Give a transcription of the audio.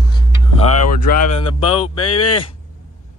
All right, we're driving the boat, baby.